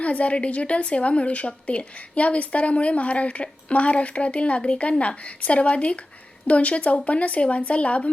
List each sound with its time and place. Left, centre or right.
0.0 s a woman's voice: left